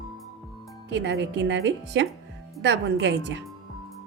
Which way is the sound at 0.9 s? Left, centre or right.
Right.